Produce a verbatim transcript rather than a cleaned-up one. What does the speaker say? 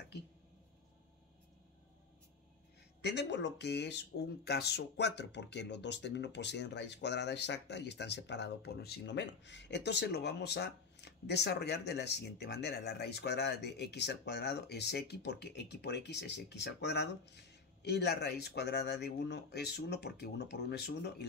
Aquí. Tenemos lo que es un caso cuatro, porque los dos términos poseen raíz cuadrada exacta y están separados por un signo menos. Entonces lo vamos a desarrollar de la siguiente manera. La raíz cuadrada de x al cuadrado es x, porque x por x es x al cuadrado. Y la raíz cuadrada de uno es uno, porque uno por uno es uno. Y